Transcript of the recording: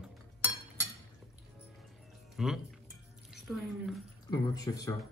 Что именно? Ну, вообще все.